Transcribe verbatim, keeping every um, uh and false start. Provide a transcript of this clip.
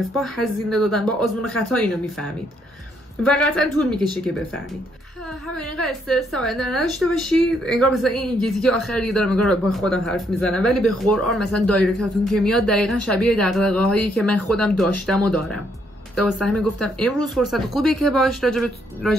با هزینه دادن، با آزمون خطا اینو می‌فهمید و قطعا طول می‌کشه که بفهمید. همین اینقدر استرس آینده نداشته باشید. انگار مثلا این یه تیکه آخر دیگه دارم انگار با خودم حرف می‌زنم، ولی به قرآن مثلا direct اتون که میاد دقیقا شبیه دغدغه‌هایی که من خودم داشتم و دارم. واسه همین گفتم امروز فرصت خوبیه که باش راجب.